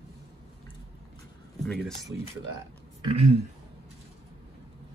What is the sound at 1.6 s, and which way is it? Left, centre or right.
Speech, centre.